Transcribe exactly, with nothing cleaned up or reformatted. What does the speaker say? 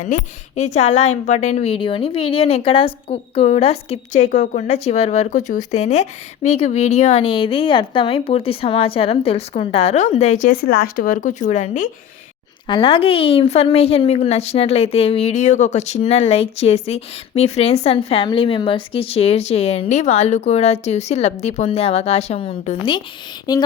ఇది చాలా ఇంపార్టెంట్ వీడియోని. వీడియోని ఎక్కడ కూడా స్కిప్ చేయకోకుండా చివరి వరకు చూస్తేనే మీకు వీడియో అనేది అర్థమై పూర్తి సమాచారం తెలుసుకుంటారు. దయచేసి లాస్ట్ వరకు చూడండి. అలాగే ఈ ఇన్ఫర్మేషన్ మీకు నచ్చినట్లయితే వీడియోకి ఒక చిన్న లైక్ చేసి మీ friends and family మెంబర్స్కి షేర్ చేయండి. వాళ్ళు కూడా చూసి లబ్ధి పొందే అవకాశం ఉంటుంది. ఇంకా.